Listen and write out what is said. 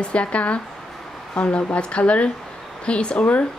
Siaga on the white color. Turn it over.